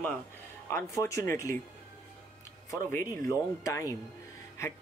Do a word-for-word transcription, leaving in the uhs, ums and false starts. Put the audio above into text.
Unfortunately, for a very long time had.